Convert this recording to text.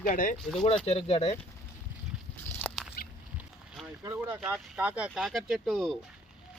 గడే, ఇది కూడా చెరుకు గడే. ఇక్కడ కూడా కాకర చెట్టు.